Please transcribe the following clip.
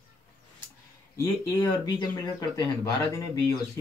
ये ए और बी जब मिलकर करते हैं तो 12 दिन में, बी और सी।